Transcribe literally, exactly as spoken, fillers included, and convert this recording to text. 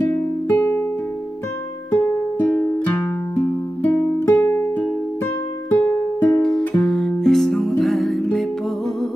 Desnudarme por